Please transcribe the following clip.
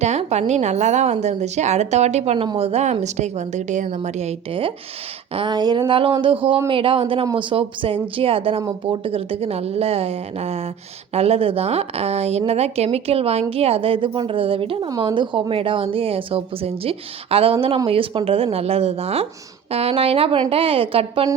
பண்ணி நல்லா தான் வந்துருந்துச்சு. அடுத்த வாட்டி பண்ணும்போது தான் மிஸ்டேக் வந்துக்கிட்டே இருந்த மாதிரி ஆகிட்டு. இருந்தாலும் வந்து ஹோம்மேடாக வந்து நம்ம சோப் செஞ்சு அதை நம்ம போட்டுக்கிறதுக்கு நல்லது தான். என்ன தான் கெமிக்கல் வாங்கி அதை இது பண்ணுறத விட நம்ம வந்து ஹோம்மேடாக வந்து சோப்பு செஞ்சு அதை வந்து நம்ம யூஸ் பண்ணுறது நல்லது தான். நான் என்ன பண்ணிட்டேன், கட் பண்ணி.